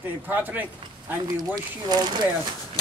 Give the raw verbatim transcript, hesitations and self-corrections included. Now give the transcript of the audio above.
Patrick, and we wish you all the best.